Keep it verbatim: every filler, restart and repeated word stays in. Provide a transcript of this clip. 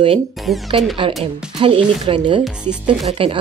Yuan, bukan R M. Hal ini kerana sistem akan